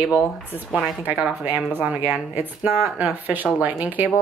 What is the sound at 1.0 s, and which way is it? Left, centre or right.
Speech, centre.